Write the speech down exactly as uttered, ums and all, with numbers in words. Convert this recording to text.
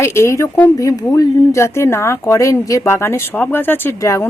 এইরকম ভুল যাতে না করেন যে বাগানে সব গাছ আছে, ড্রাগন।